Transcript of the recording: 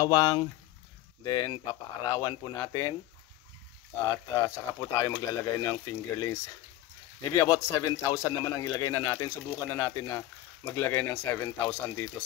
Bawang, then papaarawan po natin. At saka po tayo maglalagay ng fingerlings. Maybe about 7,000 naman ang ilagay na natin. Subukan na natin na maglagay ng 7,000 dito.